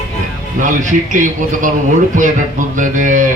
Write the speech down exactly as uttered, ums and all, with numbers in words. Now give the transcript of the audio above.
నాలుగు సీట్లు ఇవ్వకపోతే మనం ఓడిపోయేటట్టుందనే.